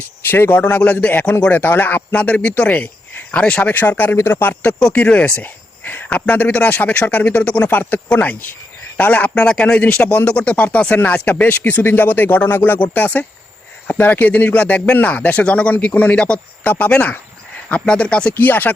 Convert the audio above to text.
সেই ঘটনাগুলো যদি এখন ঘটে, তাহলে আপনাদের ভিতরে আর এই সাবেক সরকারের ভিতরে পার্থক্য কি রয়েছে? আপনাদের ভিতরে আর সাবেক সরকারের ভিতরে তো কোনো পার্থক্য নাই। তাহলে আপনারা কেন এই জিনিসটা বন্ধ করতে পারতেছেন না? আজকে বেশ কিছুদিন যাবত এই ঘটনাগুলো ঘটতে আছে, আপনারা কি এই জিনিসগুলো দেখবেন না? দেশের জনগণ কি কোনো নিরাপত্তা পাবে না? আপনাদের কাছে কি আশা?